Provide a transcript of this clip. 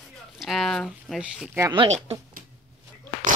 Let's see, got money.